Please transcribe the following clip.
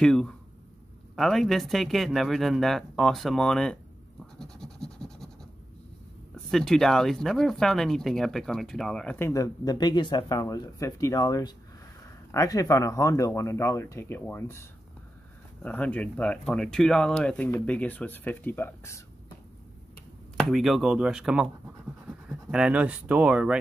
2. I like this ticket. Never done that awesome on it. It's the $2. Never found anything epic on a $2. I think the biggest I found was $50. I actually found a Hondo on a dollar ticket once. 100, but on a $2, I think the biggest was 50 bucks. Here we go, Gold Rush. Come on. And I know a store right